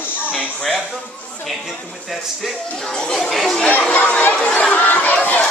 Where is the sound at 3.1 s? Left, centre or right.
Centre.